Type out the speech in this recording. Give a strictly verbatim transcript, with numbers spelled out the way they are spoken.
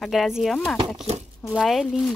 A Grazi ia amar tá aqui. Lá é lindo.